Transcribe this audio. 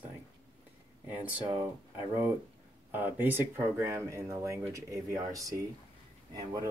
Thing. And so I wrote a basic program in the language AVRC, and what it